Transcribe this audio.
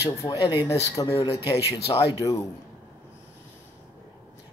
For any miscommunications I do.